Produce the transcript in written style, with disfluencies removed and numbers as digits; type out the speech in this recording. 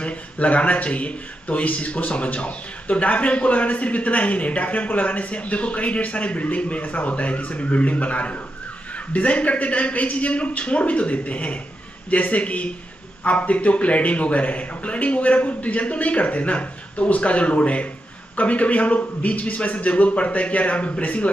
लगाना चाहिए, तो इस चीज़ को समझ जाओ। तो डायफ्राम को लगाने सिर्फ इतना ही नहीं, डायफ्राम को लगाने से अब देखो कई ढेर सारे बिल्डिंग में ऐसा होता है कि सभी बिल्डिंग बना रहे हो, डिजाइन करते टाइम कई चीज़ें हम लोग छोड़ भी तो देते हैं। जैसे कि आप देखते हो क्लैडिंग वगैरह है, अब क्लैडिंग वगैरह को डिजाइन तो नहीं करते ना, तो उसका जो लोड है, कभी कभी हम लोग बीच बीच में ऐसा जरूरत पड़ता है कि यार यहाँ पे ब्रेसिंग।